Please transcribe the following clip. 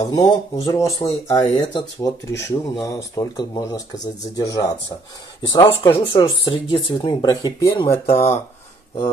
Давно взрослый, а этот вот решил настолько, можно сказать, задержаться. И сразу скажу, что среди цветных брахипельм это